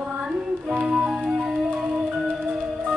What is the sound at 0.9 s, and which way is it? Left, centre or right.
Music, centre.